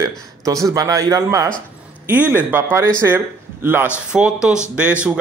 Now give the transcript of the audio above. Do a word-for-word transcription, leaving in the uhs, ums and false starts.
Entonces van a ir al más y les va a aparecer las fotos de su